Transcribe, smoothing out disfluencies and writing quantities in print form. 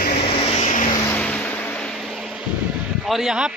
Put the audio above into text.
और यहाँ।